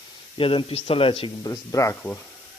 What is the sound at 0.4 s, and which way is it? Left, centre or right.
Speech, left.